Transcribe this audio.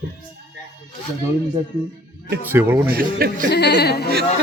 এটা ধরুন তো একটু। শুয়ে পড়বো নাকি?